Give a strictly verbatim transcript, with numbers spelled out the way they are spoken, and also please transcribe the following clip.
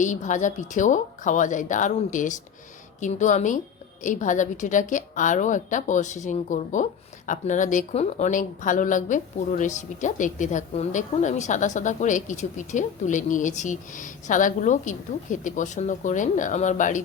এই ভাজা পিঠেও খাওয়া যায়, দারুণ টেস্ট। কিন্তু আমি এই ভাজা পিঠেটাকে আরও একটা প্রসেসিং করব, আপনারা দেখুন, অনেক ভালো লাগবে। পুরো রেসিপিটা দেখতে থাকুন। দেখুন, আমি সাদা সাদা করে কিছু পিঠে তুলে নিয়েছি। সাদাগুলোও কিন্তু খেতে পছন্দ করেন আমার বাড়ি।